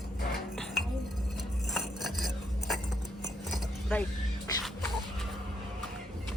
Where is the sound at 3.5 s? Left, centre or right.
Centre.